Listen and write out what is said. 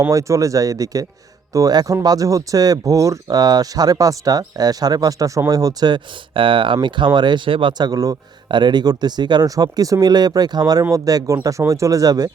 সময় চলে যায় এদিকে। তো এখন বাজে হচ্ছে ভোর 5:30। 5:30টার সময় হচ্ছে আমি খামারে এসে বাচ্চাগুলো রেডি করতেছি, কারণ সব কিছু মিলে প্রায় খামারের মধ্যে 1 ঘন্টা সময় চলে যাবে।